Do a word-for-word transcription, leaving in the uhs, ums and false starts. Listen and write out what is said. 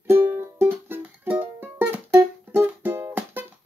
(no speech)